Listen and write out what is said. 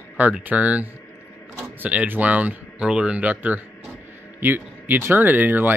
Hard to turn. It's an edge wound roller inductor. You turn it and you're like,